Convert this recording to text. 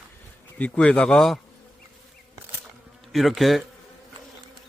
입구에다가 이렇게.